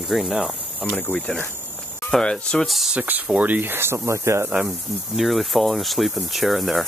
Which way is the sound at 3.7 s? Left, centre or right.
Right.